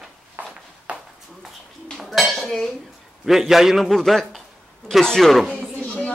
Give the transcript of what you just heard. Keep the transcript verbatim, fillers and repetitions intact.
Bu da şey. Ve yayını burada kesiyorum.